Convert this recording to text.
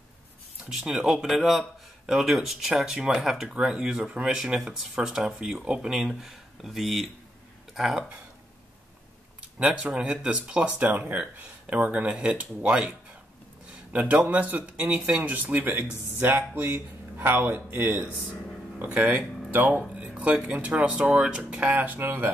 I just need to open it up. It'll do its checks. You might have to grant user permission if it's the first time for you opening the app. Next, we're going to hit this plus down here, and we're going to hit wipe. Now, don't mess with anything. Just leave it exactly how it is. Okay? Don't click internal storage or cache, none of that.